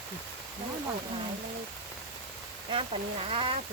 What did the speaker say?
มันออกหลาย มันเลยงามปานนี้ล่ะ